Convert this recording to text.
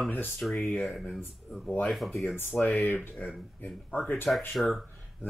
History and in the life of the enslaved and in architecture. And